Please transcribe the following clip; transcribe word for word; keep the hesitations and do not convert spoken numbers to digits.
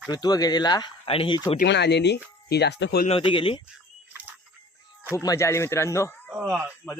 ऋतू गेलेला आणि ही छोटी पण आलेली, ती जास्त खोल नव्हती गेली. खूप मजा आली मित्रांनो.